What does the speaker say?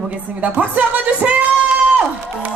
보겠습니다. 박수 한번 주세요.